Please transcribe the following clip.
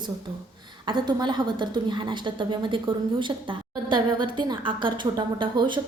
होतो. आता तुम्हाला हवं तर तुम्ही हा नाश्ता तव्यामध्ये करून घेऊ शकता, पण तव्यावरती ना आकार छोटा मोठा होऊ शकतो.